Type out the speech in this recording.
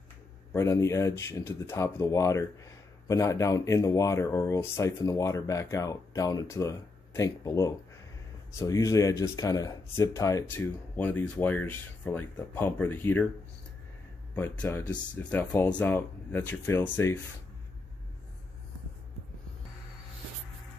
Right on the edge into the top of the water, but not down in the water, or it will siphon the water back out down into the tank below. So usually I just kind of zip tie it to one of these wires for like the pump or the heater. But just if that falls out, that's your fail safe.